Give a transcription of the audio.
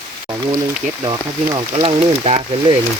ของหมู่หนึ่งเจ็ดดอกครับพี่น้องกำลังมื่นตาขึ้นเลยนี่